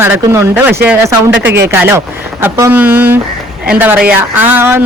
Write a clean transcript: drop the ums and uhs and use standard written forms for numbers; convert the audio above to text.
നടക്കുന്നുണ്ട്, പക്ഷെ സൗണ്ടൊക്കെ കേൾക്കാലോ. അപ്പം എന്താ പറയാ, ആ.